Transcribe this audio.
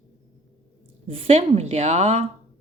Земля.